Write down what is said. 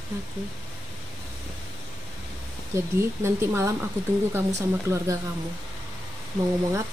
Oke. Jadi nanti malam aku tunggu kamu sama keluarga kamu. Mau ngomong apa?